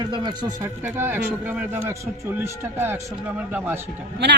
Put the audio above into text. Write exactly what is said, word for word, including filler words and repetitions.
দাম একশো ষাট টাকা, একশো গ্রামের দাম একশো চল্লিশ টাকা, একশো গ্রামের দাম আশি টাকা। মানে।